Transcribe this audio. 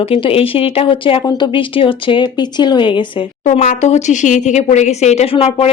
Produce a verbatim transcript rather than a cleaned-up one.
কিন্তু এই সিঁড়িটা হচ্ছে এখন তো বৃষ্টি হচ্ছে, পিচ্ছিল হয়ে গেছে। তো মা তো হচ্ছে সিঁড়ি থেকে পড়ে গেছে, এটা শোনার পরে।